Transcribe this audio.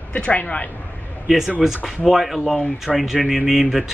The train ride. Yes, it was quite a long train journey in the end. The